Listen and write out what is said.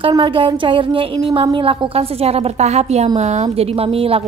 Margarin cairnya ini Mami lakukan secara bertahap ya Mam. Jadi Mami lakukan